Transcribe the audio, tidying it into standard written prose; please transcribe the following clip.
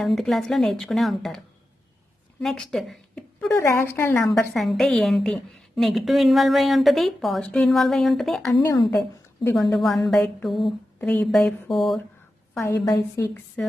11th క్లాస్లో నేర్చుకునే ఉంటారు. నెక్స్ట్ ఇప్పుడు రేషనల్ నెంబర్స్ అంటే ఏంటి? నెగిటివ్ ఇన్వాల్వ్ అయి ఉంటుంది, పాజిటివ్ ఇన్వాల్వ్ అయి ఉంటుంది, అన్నీ ఉంటాయి. ఇదిగోండి 1/2, 3/4, 5/6.